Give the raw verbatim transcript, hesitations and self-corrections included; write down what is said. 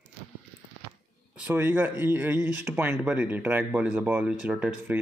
So ಈಗ ಈ ಈ ಇಷ್ಟು ಪಾಯಿಂಟ್ ಬರೀರಿ. Track ball is a ball which rotates free.